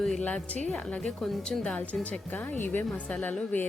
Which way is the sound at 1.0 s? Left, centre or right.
Centre.